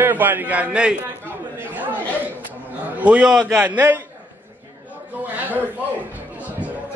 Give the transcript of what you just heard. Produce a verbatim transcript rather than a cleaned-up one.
Everybody got Nate. Who y'all got, Nate?